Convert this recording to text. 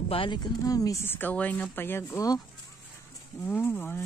Balik oh, Mrs. Kaway nga payag oh. Oh,